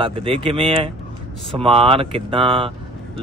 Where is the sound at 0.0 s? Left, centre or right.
Centre.